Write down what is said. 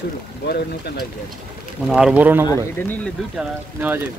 বড় নৌকা লাগবে, মানে আর বড় নৌকা এটা নিলে দুইটা নেওয়া যাবে।